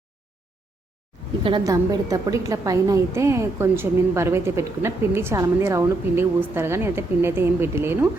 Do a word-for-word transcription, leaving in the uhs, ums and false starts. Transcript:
ఇక్కడ దమ్ పెడేటప్పుడు ఇట్లా పైన అయితే కొంచెం నేను బరువు అయితే పెట్టుకున్నా. పిండి చాలామంది రౌండ్ పిండి పూస్తారు, కానీ అయితే పిండి అయితే ఏం పెట్టలేను.